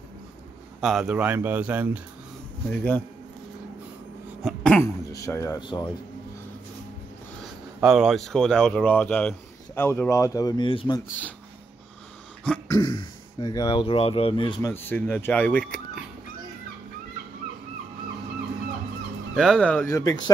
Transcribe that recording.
Ah, the Rainbow's End. There you go. I'll just show you outside. All right, it's called El Dorado. It's El Dorado Amusements. There you go, El Dorado Amusements in the Jaywick. Yeah, there's a big